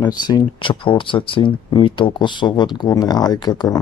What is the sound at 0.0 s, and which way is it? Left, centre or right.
Speech, centre.